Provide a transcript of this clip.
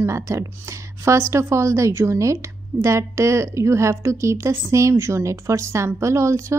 Method. First of all, the unit, that you have to keep the same unit for sample also.